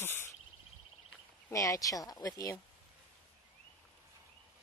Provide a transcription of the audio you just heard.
May I chill out with you?